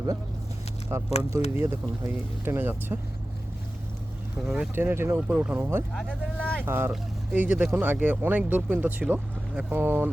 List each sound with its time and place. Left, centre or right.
0.9 s speech: right
4.4 s speech: centre
4.7 s speech: right
5.9 s speech: centre
6.7 s speech: right
7.3 s speech: centre